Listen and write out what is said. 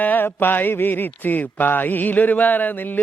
പായ് വിരിച്ച് പായിലൊരു പറ നെല്ല്.